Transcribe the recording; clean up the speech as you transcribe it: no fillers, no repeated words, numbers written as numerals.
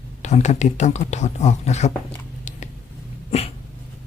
ถอนการติดตั้งก็ถอดออกนะครับ